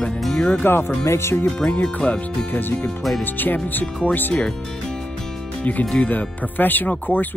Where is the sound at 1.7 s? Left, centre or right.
Left.